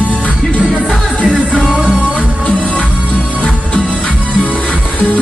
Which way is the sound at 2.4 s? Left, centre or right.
Left.